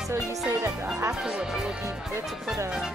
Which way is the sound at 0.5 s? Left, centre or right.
Right.